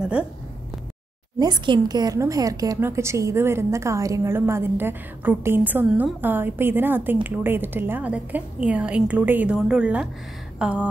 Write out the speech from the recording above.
പിന്നെ skin കെയറിനും hair കെയറിനും ഒക്കെ ചെയ്ത് വരുന്ന കാര്യങ്ങളും അതിന്റെ റുട്ടീൻസൊന്നും ഇപ്പോൾ ഇതിനകത്ത് ഇൻക്ലൂഡ് ചെയ്തിട്ടില്ല. അതൊക്കെ ഇൻക്ലൂഡ് ചെയ്തുകൊണ്ടുള്ള.